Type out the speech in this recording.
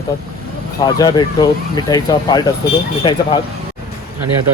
खाजा भेटतो, मिठाईचा पार्ट असतो तो, मिठाईचा भाग. आणि आता.